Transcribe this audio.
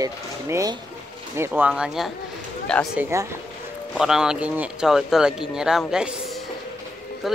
Ini ruangannya, ada AC-nya. Orang lagi cowok itu lagi nyiram guys.